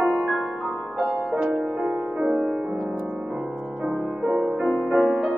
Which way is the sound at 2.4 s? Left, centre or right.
Centre.